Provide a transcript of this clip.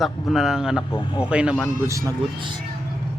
Takbo na ng anak ko. Okay naman, goods na goods.